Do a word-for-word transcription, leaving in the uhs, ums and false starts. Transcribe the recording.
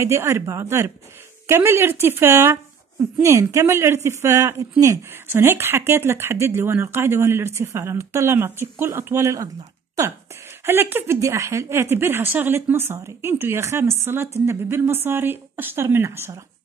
أربعة ضرب كم الارتفاع؟ اثنين. كم الارتفاع؟ اثنين. عشان هيك حكيت لك حدد لي وين القاعدة وين الارتفاع، لأنه طلع معطيك كل أطوال الأضلاع. طيب هلا كيف بدي أحل؟ اعتبرها شغلة مصاري، انتو يا خامس صلاة النبي بالمصاري أشطر من عشرة.